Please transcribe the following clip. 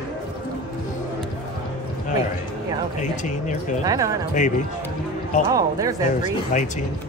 All right. Yeah, okay. 18, you're good. I know, I know. Maybe. Oh, there's that 3. 19.